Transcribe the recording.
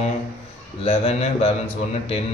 11, balance 1, 10.